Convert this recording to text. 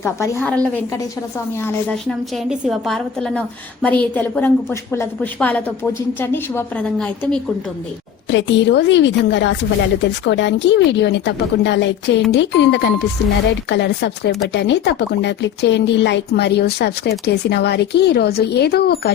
పరిహారంలో వెంకటేశ్వర స్వామి ఆలయ దర్శనం చేయండి. శివ పార్వతులను మరి తెలుపు రంగు పుష్పాలతో పూజించండి. శుభప్రదంగా అయితే మీకు ఉంటుంది. ప్రతిరోజు ఈ విధంగా రాశి ఫలాలు తెలుసుకోవడానికి వీడియోని తప్పకుండా లైక్ చేయండి. క్రింద కనిపిస్తున్న red colour subscribe button ని తప్పకుండా క్లిక్ చేయండి. లైక్ మరియు సబ్స్క్రైబ్ చేసిన వారికి ఈ రోజు ఏదో ఒక